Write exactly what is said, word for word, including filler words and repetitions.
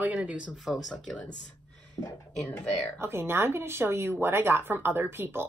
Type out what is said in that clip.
We're gonna do some faux succulents in there. Okay, now I'm gonna show you what I got from other people.